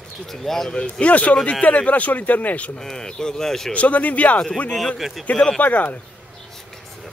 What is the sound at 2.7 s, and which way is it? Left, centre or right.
Speech, centre.